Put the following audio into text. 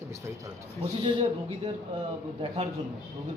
বিস্তারিত আলোচনা। বলছি যে রোগীদের দেখার জন্য রোগীর।